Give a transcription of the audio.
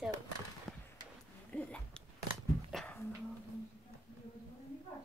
لا.